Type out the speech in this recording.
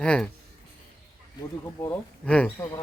হ্যাঁ। বডি খুব বড়। হ্যাঁ।